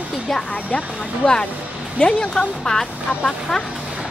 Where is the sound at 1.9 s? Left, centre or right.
Left.